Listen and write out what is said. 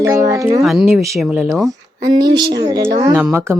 అన్ని విషయములలో అన్ని విషయములలో నమ్మకం.